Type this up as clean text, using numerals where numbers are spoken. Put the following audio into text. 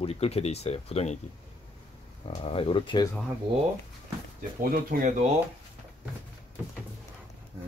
물이 끓게 돼 있어요. 부동액이. 이렇게 해서 하고, 이제 보조통에도.